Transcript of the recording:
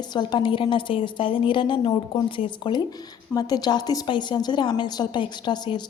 ಸ್ವಲ್ಪ ನೀರನ್ನು ಸೇರಿಸ್ತಾ ಇದ್ದೀನಿ. ನೀರನ್ನು ನೋಡ್ಕೊಂಡು ಸೇರಿಸ್ಕೊಳ್ಳಿ. ಮತ್ತು ಜಾಸ್ತಿ ಸ್ಪೈಸಿ ಅನಿಸಿದ್ರೆ ಆಮೇಲೆ ಸ್ವಲ್ಪ ಎಕ್ಸ್ಟ್ರಾ ಸೇರಿಸ್ಕೊಳ್ಳಿ.